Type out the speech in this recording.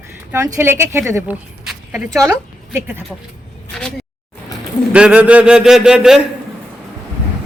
তখন ছেলেকে খেতে দেবো। তাহলে চলো দেখতে থাকো। দে দে দে দে দে দে দে।